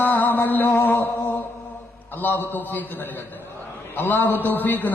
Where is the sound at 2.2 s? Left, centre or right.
Left.